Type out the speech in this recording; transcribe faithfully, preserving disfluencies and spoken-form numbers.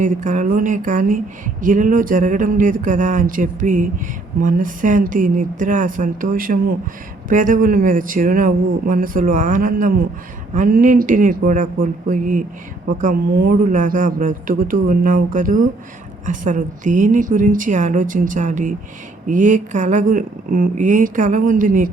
ఇది కలలోనే కానీ ఇలలో జరగడం లేదు కదా అని చెప్పి మనశ్శాంతి, నిద్ర, సంతోషము, పెదవుల మీద చిరునవ్వు, మనసులో ఆనందము అన్నింటినీ కూడా కోల్పోయి ఒక మోడులాగా బ్రతుకుతూ ఉన్నావు కదూ. అసలు దేని గురించి ఆలోచించాలి? ఏ కల ఏ కల ఉంది నీకు?